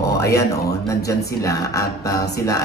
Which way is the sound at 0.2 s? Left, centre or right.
Centre.